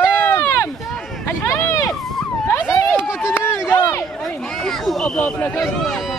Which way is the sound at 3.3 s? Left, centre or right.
Left.